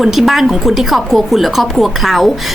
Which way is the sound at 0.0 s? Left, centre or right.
Centre.